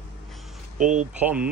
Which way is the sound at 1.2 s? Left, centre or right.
Centre.